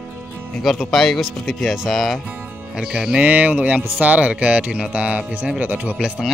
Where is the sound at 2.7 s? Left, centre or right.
Centre.